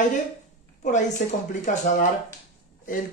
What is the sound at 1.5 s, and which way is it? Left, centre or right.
A man's voice, left.